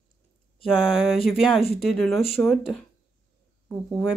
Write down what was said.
Je viens ajouter de l'eau chaude. Vous pouvez